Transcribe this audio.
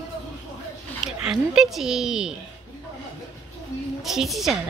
안 되지. 지지잖아.